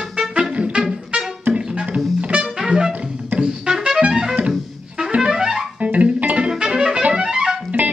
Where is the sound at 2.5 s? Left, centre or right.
Centre.